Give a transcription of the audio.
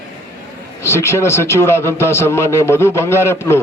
ಶಿಕ್ಷಣ ಸಚಿವರಾದಂತಹ ಸನ್ಮಾನ್ಯ ಮಧು ಬಂಗಾರಪ್ಪನವರು.